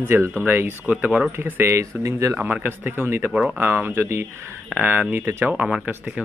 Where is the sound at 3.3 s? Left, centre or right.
Centre.